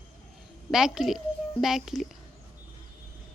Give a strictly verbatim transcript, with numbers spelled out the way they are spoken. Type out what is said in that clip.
ബാക്കിൽ, ബാക്കിൽ.